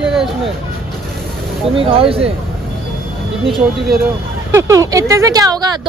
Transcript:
इसमें तुम ही खाओ इसे, इतनी छोटी दे रहे हो। इतने से क्या होगा?